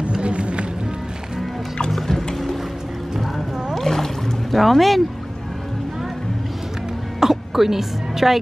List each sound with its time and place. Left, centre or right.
0.2 s music: right
2.0 s music: centre
3.2 s boat: centre
7.2 s music: centre